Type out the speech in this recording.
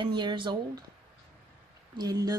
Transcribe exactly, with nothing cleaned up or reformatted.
Years old. Il